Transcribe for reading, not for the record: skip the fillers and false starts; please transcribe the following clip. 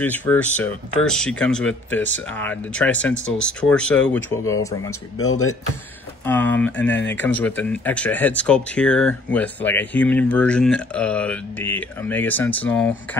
First, so first she comes with this the Trisentinel's torso, which we'll go over once we build it. And then it comes with an extra head sculpt here with like a human version of the Omega Sentinel.